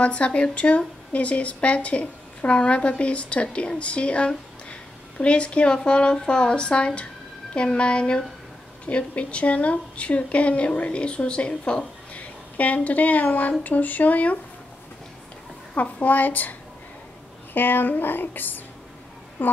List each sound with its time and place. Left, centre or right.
0.0 s a woman's voice: left
15.7 s speech: left
17.6 s speech: left